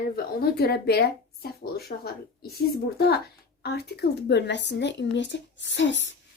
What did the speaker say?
Və ona görə belə səhv olur uşaqlar. Siz burada article bölməsində ümumiyyətcə səs.